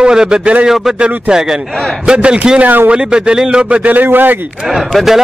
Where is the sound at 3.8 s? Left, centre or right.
Right.